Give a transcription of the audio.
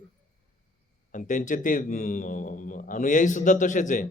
आणि त्यांचे ते अनुयायीसुद्धा तसेच आहे.